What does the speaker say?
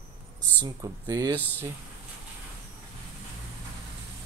5 desse.